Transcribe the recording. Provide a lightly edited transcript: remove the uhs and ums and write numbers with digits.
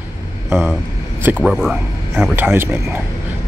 Thick rubber advertisement.